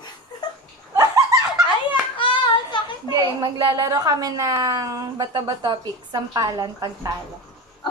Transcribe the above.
Ay, ako! Sakit. Game, maglalaro kami ng bato-bato pick, sampalan, pagtalo.